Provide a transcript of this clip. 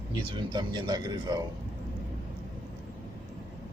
Nic bym tam nie nagrywał.